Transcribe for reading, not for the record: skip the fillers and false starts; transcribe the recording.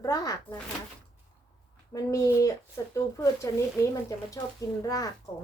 รากนะคะ มันมีศัตรูพืชชนิดนี้มันจะมาชอบกินรากของ